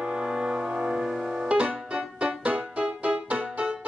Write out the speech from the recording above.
(no speech)